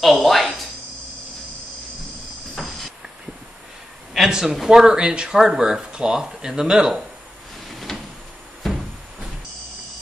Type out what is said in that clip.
A light, and some 1/4-inch hardware cloth in the middle.